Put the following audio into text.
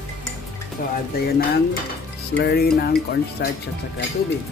So, add tayo ng slurry ng cornstarch at saka tubig.